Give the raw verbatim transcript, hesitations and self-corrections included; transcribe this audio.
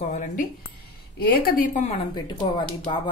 కోవాలండి. ఏకదీపం మనం పెట్టుకోవాలి బాబా.